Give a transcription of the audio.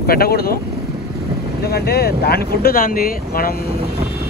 పెట్టకూడదు, ఎందుకంటే దాని ఫుడ్ దాన్ని మనం.